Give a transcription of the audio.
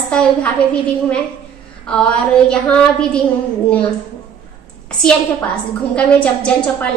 विभाग में भी दी हूँ मैं, और यहाँ भी दी हूँ सीएम के पास घुमका में जब जन चौपाल।